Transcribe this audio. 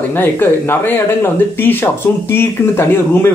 பார்த்தீங்கன்னா நிறைய இடங்கள்ல வந்து டீ ஷாப்ஸும் டீக்குன்னு தனியாக ரூமே.